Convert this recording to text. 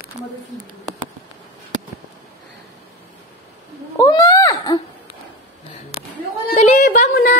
Oo nga! Dali, bangon na!